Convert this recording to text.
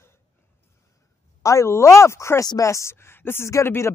I love Christmas. This is going to be the